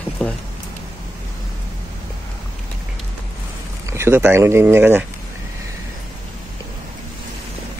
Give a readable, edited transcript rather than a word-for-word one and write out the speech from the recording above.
Xuống tới tàn luôn nha cả nhà.